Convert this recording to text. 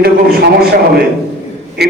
খুব সমস্যা হবে।